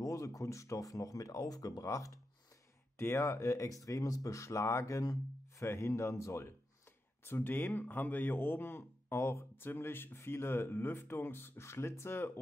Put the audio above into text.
Zellulosekunststoff noch mit aufgebracht, der extremes Beschlagen verhindern soll. Zudem haben wir hier oben auch ziemlich viele Lüftungsschlitze.